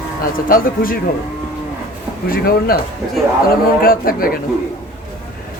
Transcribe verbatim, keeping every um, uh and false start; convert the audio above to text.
আচ্ছা, তাহলে তো খুশির খবর, খুশির খবর না? তাহলে মন খারাপ থাকবে কেন?